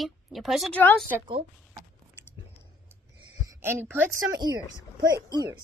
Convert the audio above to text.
You're supposed to draw a circle, and you put some ears. Put ears.